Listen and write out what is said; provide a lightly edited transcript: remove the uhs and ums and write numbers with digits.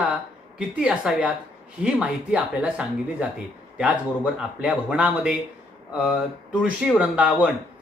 किती असाव्यात ही माहिती आपल्याला सांगितली जाते. त्याचबरोबर आपल्या भवनामध्ये तुळशी वृंदावन.